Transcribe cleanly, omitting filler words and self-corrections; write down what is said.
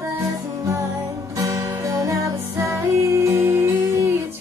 As mine. Don't ever say it's.